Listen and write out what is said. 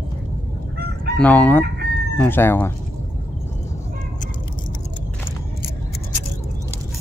Non hết, non xèo à.